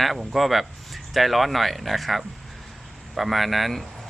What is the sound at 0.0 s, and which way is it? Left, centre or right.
Speech, centre.